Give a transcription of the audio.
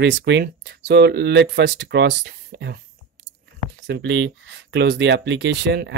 Screen. So let first cross, simply close the application.